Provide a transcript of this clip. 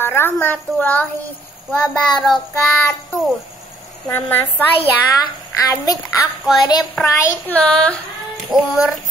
Warahmatullahi wabarakatuh. Nama saya Abid Akore Praitno. Umur